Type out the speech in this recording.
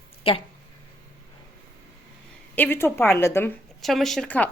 Gel. Evi toparladım. Çamaşır.